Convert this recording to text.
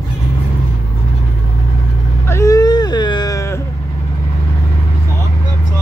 2 ครับ